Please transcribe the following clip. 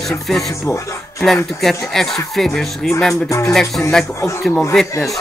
Invisible. Planning to get the action figures. Remember the collection like an optimal witness.